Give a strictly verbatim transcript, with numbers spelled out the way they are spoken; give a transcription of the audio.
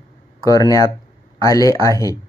करण्यात आले आहे.